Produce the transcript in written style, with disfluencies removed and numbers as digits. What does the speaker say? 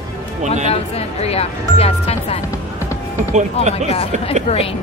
1,000, or yeah, yes, 10 cent. Oh my god, my brain.